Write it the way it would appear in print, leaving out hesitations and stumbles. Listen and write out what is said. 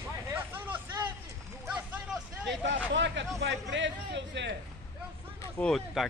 Eu sou inocente! Eu sou inocente! Quem tá a faca, tu vai preso, seu Zé! Puta.